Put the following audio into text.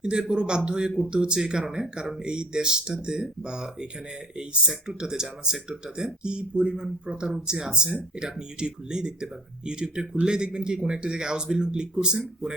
কিন্তু এরপরও বাধ্য হয়ে করতে হচ্ছে এই কারণে, কারণ এই দেশটাতে বা এখানে এই সেক্টরটাতে, জার্মান সেক্টরটাতে কি পরিমাণ প্রতারক যে আছে এটা আপনি ইউটিউব খুললেই দেখতে পারবেন। ইউটিউবটা খুললেই দেখবেন কি কোন একটা জায়গায় আউসবিল্ডুং ক্লিক করছেন, কোন